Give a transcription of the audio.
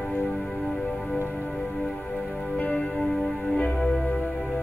(no speech)